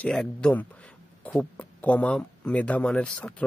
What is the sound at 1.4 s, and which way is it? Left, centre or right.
Speech, left.